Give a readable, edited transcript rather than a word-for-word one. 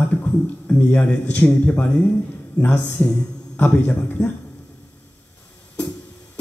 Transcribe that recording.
တစ်ခုအမည်ရတဲ့သီချင်းလေးဖြစ်ပါတယ်။နားဆင်အားပေးကြပါခင်ဗျာ။